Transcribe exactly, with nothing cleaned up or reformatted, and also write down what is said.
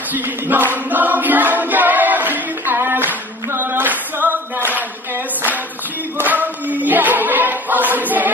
No, no, no, yeah. 아직 멀었어. 나만이 에스에프 직원이야.